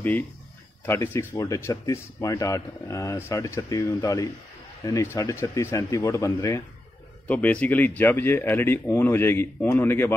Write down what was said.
अभी 36 वोल्ट है, 36.8, 36.5 39 नहीं 36.5 37 वोल्ट बन रहे हैं। तो बेसिकली जब ये LED on हो जाएगी, ऑन होने के बाद।